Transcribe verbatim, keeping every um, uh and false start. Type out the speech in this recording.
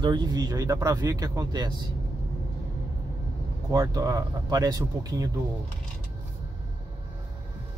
De vídeo, aí dá pra ver o que acontece. Corta, aparece um pouquinho do.